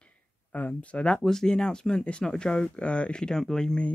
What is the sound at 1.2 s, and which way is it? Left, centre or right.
Speech, centre.